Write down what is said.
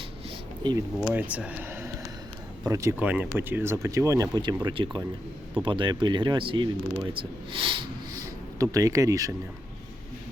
І відбувається протікання, запотівання, потім протікання. Попадає пиль, грязь і відбувається. Тобто, яке рішення?